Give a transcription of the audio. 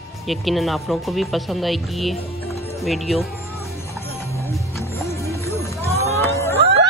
यकीनन आप लोगों को भी पसंद आएगी ये वीडियो।